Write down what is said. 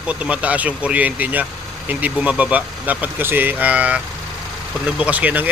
Po tumataas yung kuryente niya, hindi bumababa. Dapat kasi pag nagbukas kayo ng